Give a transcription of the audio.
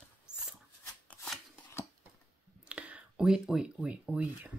So. Ui, ui, ui, ui.